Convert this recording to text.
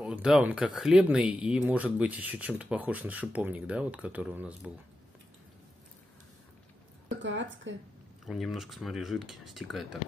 Да, он как хлебный и, может быть, еще чем-то похож на шиповник, да, вот который у нас был. Такая адская. Он немножко, смотри, жидкий, стекает так.